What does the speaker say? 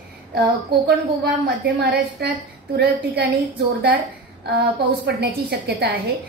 कोकण, गोवा, मध्य महाराष्ट्रात तुरळक ठिकाणी जोरदार पाऊस पडण्याची शक्यता आहे.